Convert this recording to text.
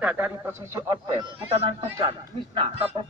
Dari posisi offside kita nantikan Misna.